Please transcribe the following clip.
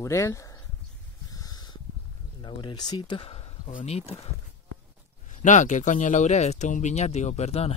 Laurel, laurelcito, bonito. No, qué coño laurel, esto es un viñátigo, perdona.